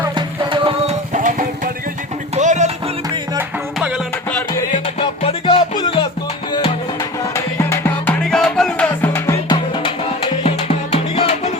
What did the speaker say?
పాము పడిగ ఇప్పి కోరలు దులిపినట్టు పగలనక రేయనక పడిగా పులుగాస్తుంది. పడిగా పలుగాస్తుంది. పడిగా.